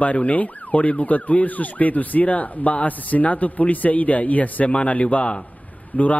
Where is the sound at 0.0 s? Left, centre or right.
Left.